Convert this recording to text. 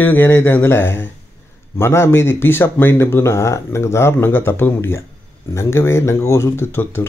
ಏನೈತೆ ಅಂದರೆ ಮನ ಮೀದಿ piece of mind ಎಂಬುದನ್ನ ನಂಗೆ ದಾರು ನಂಗೆ ತಪ್ಪದು ಮುಡಿಯ ನಂಗವೇ ನಂಗೋಸುಂತ.